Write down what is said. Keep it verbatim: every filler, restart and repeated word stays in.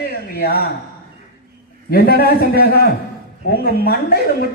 ஐயா. என்னடா சந்தேகம்? உங்க மண்டையில.